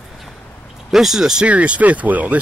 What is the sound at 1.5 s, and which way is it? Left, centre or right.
Speech, right.